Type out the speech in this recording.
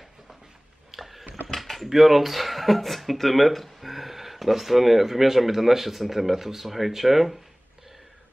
I biorąc centymetr na stronie, wymierzam 11 cm, słuchajcie.